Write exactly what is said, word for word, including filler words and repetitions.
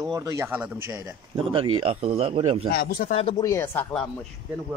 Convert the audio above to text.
Orada yakaladım şeyde. Ne kadar iyi akıllılar görüyor musun? Ha, bu sefer de buraya saklanmış. Beni.